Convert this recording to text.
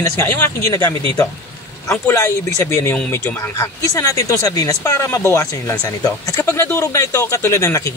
Nga yung aking ginagamit dito. Ang pula ay ibig sabihin yung medyo maanghang. Gisa natin itong sardinas para mabawasan yung lansa nito. At kapag nadurog na ito, katulad ng nakikita